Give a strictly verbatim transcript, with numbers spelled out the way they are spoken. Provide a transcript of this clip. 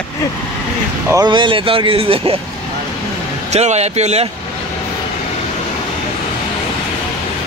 और मैं लेता हूँ किसी से। चलो भाई, हैप्पी होली।